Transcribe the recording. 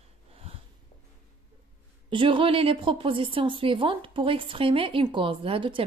Je relis les propositions suivantes pour exprimer une cause. هادو.